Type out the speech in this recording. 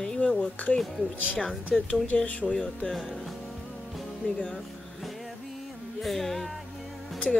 因为我可以补强这中间所有的那个，这个。